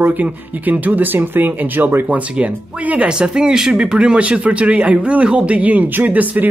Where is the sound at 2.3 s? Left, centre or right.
Right.